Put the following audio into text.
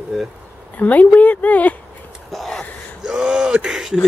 Yeah. I might wait there. Oh,